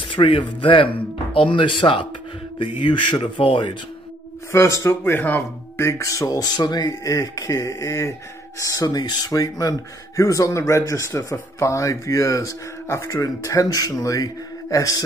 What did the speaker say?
Three of them on this app that you should avoid. First up, we have Big Soul Sunny, aka Sunny Sweetman, who was on the register for 5 years after intentionally